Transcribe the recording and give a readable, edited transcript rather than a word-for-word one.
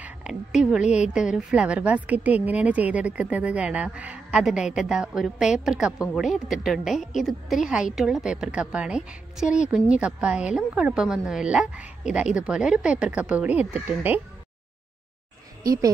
അടിപൊളിയായിട്ട് ഒരു flower basket എങ്ങനെയാണ് ചെയ്തെടുക്കുന്നത് കാണാം. അതിനായിട്ട് ഇതാ ഒരു പേപ്പർ കപ്പും കൂടെ എടുത്തിട്ടുണ്ട്. ഇത് ഇത്തിരി ഹൈറ്റുള്ള പേപ്പർ കപ്പാണ്. ചെറിയ കുഞ്ഞു കപ്പായാലും കുഴപ്പമൊന്നുമില്ല. ഇതാ ഇതുപോലെ ഒരു പേപ്പർ കപ്പ് കൂടി എടുത്തിട്ടുണ്ട്. ഈ